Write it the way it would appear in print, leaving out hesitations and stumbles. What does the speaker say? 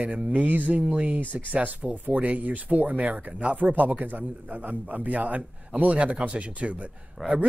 An amazingly successful 4 to 8 years for America, not for Republicans. I'm beyond. I'm willing to have the conversation too, but I